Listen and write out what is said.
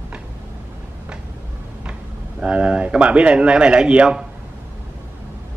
Đây, các bạn biết cái này là cái gì không?